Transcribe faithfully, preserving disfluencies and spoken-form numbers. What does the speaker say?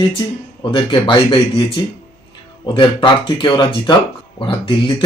দিয়েছি, ওদেরকে bye bye দিয়েছি। ওদের প্রার্থীকে ওরা জিতাক, ওরা দিল্লিতে।